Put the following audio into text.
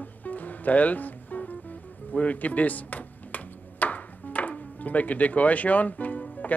Tails. We will keep this to make a decoration.